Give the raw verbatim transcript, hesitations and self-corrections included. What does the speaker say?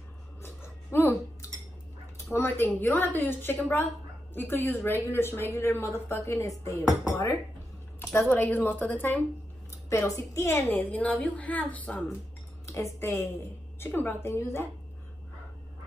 Mm. One more thing. You don't have to use chicken broth. You could use regular, schmegular motherfucking este, water. That's what I use most of the time. Pero si tienes, you know, if you have some este chicken broth, then use that.